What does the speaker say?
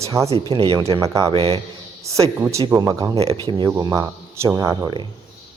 ခြားစီဖြစ်နေရုံတင်မကပဲစိတ်ကူးကြည့်ဖို့မကောင်းတဲ့အဖြစ်မျိုးကိုမှကြုံရတော့တယ်။